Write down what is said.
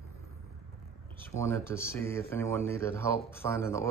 Just wanted to see if anyone needed help finding the oil.